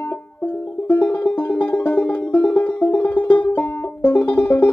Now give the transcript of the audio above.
(no speech)